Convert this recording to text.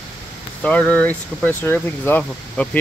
Starter, AC compressor, everything's off up here.